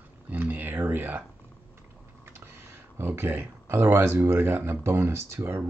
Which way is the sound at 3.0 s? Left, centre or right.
Right.